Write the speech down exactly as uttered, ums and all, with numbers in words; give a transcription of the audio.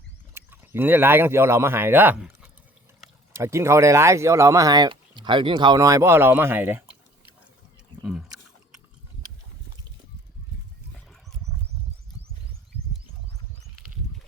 กินได้หลายกันสิเอาเหล่ามาให้เด้อ ถ้ากินข้าวได้หลายสิเอาเหล่ามาให้ให้กินข้าวน้อยบ่เอาเหล่ามาให้เด้ อืม